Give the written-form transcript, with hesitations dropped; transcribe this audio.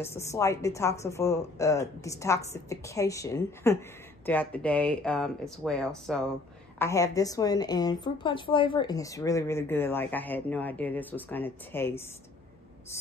Just a slight detoxification throughout the day as well. So I have this one in fruit punch flavor, and it's really, really good. Like, I had no idea this was going to taste